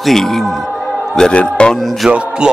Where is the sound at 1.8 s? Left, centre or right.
Centre.